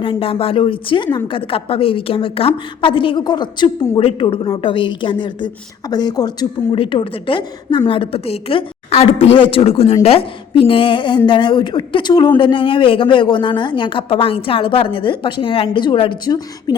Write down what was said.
രണ്ടാം പാൽ ഒഴിച്ച് നമുക്കത് കപ്പ വേവിക്കാൻ വെക്കാം. അപ്പം അതിലേക്ക് കുറച്ച് ഉപ്പും കൂടി ഇട്ട് കൊടുക്കണം കേട്ടോ വേവിക്കാൻ നേരത്ത്. അപ്പോൾ അത് കുറച്ച് ഉപ്പും കൂടി ഇട്ട് കൊടുത്തിട്ട് നമ്മൾ അടുപ്പിൽ വെച്ച് കൊടുക്കുന്നുണ്ട്. പിന്നെ എന്താണ്, ഒറ്റ ചൂട് കൊണ്ട് തന്നെ ഞാൻ വേഗം വേഗമെന്നാണ് ഞാൻ കപ്പ വാങ്ങിച്ച ആൾ പറഞ്ഞത്. പക്ഷേ ഞാൻ 2 ചൂടടിച്ചു. പിന്നെ.